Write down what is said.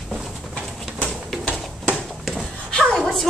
Hi, what's